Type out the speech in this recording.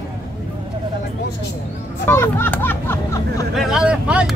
Me da desmayo.